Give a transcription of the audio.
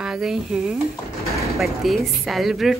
आ गए हैं birthday celebrate.